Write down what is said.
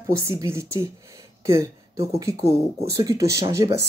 Possibilité que tokoki soki tochange.